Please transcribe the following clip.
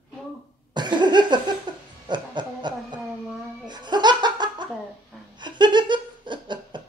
Mau. Aku pas mari.